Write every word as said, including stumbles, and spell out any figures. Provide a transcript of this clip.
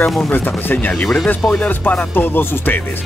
Nuestra reseña libre de spoilers para todos ustedes.